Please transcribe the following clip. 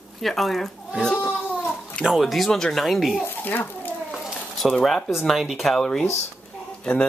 Yeah, oh yeah. Yeah. No, these ones are 90. Yeah. So the wrap is 90 calories, and then